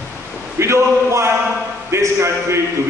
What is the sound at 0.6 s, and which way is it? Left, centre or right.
A man's voice, right.